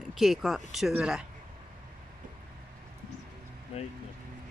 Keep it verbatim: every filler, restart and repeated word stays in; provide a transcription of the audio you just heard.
Kék a csőre. Melyiknek?